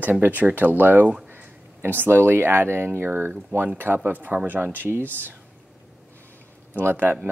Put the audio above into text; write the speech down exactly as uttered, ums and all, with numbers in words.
Temperature to low and slowly add in your one cup of Parmesan cheese and let that melt.